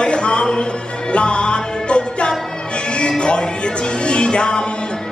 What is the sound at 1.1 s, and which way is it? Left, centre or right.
Music, left.